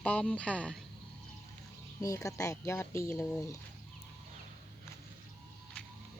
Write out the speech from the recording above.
ป้อมค่ะ นี่ก็แตกยอดดีเลย